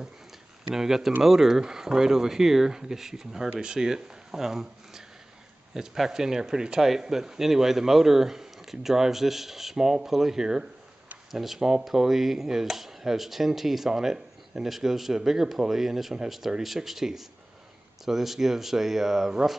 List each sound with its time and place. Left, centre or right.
0.7 s speech: centre